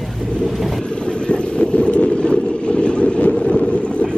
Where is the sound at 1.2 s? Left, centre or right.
Left.